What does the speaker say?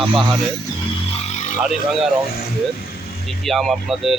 পাহাড়ের হাড়িভাঙা রংপুরের কী কী আম আপনাদের।